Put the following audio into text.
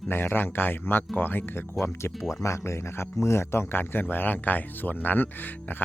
ในร่างกายมักก่อให้เกิดความเจ็บปวดมากเลยนะครับ เมื่อต้องการเคลื่อนไหวร่างกายส่วนนั้นนะครับ